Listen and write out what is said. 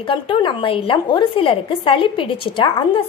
Welcome to நம்ம இல்லம். ஒரு சிலருக்கு சளி பிடிச்சிட்டா அந்த